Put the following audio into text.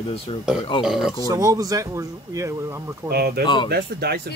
This real quick. Oh, we're recording. So what was that? Yeah, I'm recording. Oh, that's the dice of